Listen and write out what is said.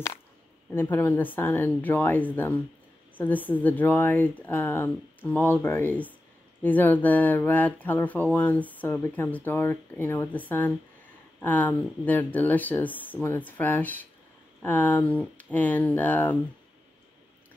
And then put them in the sun and dries them. So this is the dried mulberries. These are the red colorful ones, so it becomes dark, you know, with the sun. They're delicious when it's fresh. And